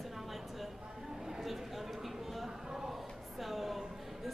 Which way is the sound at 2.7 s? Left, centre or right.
Centre.